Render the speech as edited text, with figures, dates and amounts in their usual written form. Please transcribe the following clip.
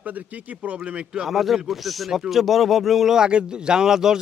আপনাদের কি কি প্রবলেম একটু আমাদের ফিল করতেছেন? সবচেয়ে বড় প্রবলেম হলো আগে জানলা দরজা।